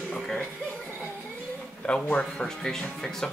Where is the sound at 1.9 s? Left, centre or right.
Centre.